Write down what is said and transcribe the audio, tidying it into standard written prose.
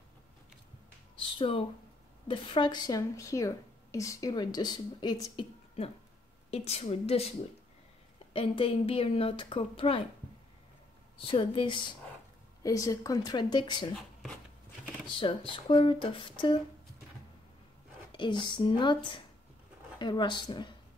So the fraction here is irreducible. It's reducible, and A and B are not coprime. So this is a contradiction. So square root of 2 is not a rational.